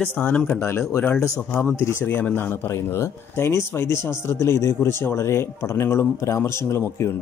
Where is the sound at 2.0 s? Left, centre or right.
Left.